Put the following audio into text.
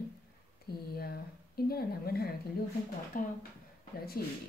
Thì ít nhất là làm ngân hàng thì lương không quá cao, nó chỉ.